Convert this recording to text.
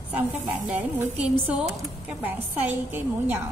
Xong các bạn để mũi kim xuống, các bạn xoay cái mũi nhọn.